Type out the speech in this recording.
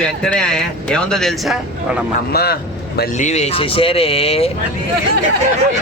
వెంటనే ఏముందో తెలుసా? అమ్మా మళ్ళీ వేసేసారే.